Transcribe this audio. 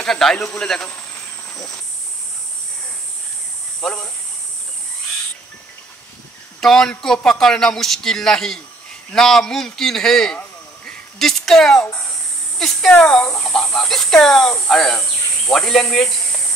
একটা ডায়লগ বলে দেখাও। বলো বলো। डॉन को पकड़ना मुश्किल नहीं, नामुमकिन है। Disco disco disco. আর বডি ল্যাঙ্গুয়েজ?